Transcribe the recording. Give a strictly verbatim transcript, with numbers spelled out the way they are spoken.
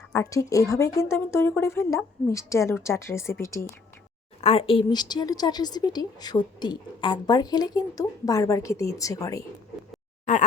আর ঠিক এইভাবেই কিন্তু আমি তৈরি করে ফেললাম মিষ্টি আলুর চাট রেসিপিটি। আর এই মিষ্টি আলু চাট রেসিপিটি সত্যি একবার খেলে কিন্তু বারবার খেতে ইচ্ছে করে। আর।